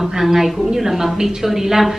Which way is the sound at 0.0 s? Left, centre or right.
Centre.